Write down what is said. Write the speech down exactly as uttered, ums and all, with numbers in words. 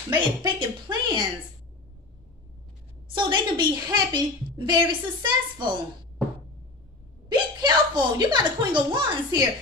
Making plans so they can be happy, very successful. Be careful. You got a Queen of Wands here.